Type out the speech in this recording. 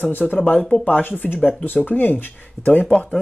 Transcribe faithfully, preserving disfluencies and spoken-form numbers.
Do seu trabalho por parte do feedback do seu cliente. Então é importante.